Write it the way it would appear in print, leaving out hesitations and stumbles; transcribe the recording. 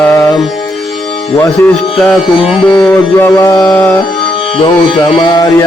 Vashishtha కుంభోద్భవ గౌతమార్య.